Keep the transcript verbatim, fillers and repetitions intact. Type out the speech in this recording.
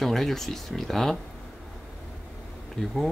설정을 해줄 수 있습니다. 그리고.